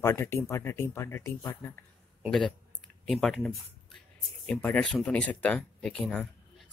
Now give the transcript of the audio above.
Partner, team partner, team partner, team partner, गजब। Team partner, team partner सुन तो नहीं सकता लेकिन हाँ।